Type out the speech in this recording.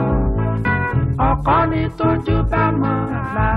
Ọkọ ní tójú bá mọ́.